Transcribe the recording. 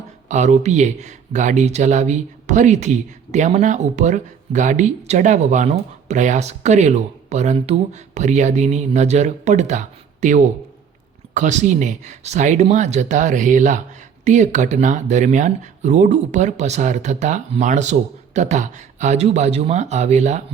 આરોપીએ ગાડી ચલાવી ફરીથી તેમના ઉપર ગાડી ચડાવવાનો પ્રયાસ કરેલો, પરંતુ ફરિયાદીની નજર પડતા તેઓ ખસીને સાઈડમાં જતા રહેલા. તે ઘટના દરમિયાન રોડ ઉપર પસાર થતા માણસો તથા આજુબાજુમાં આવેલા.